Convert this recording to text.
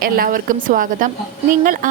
എല്ലാവർക്കും സ്വാഗതം. നിങ്ങൾ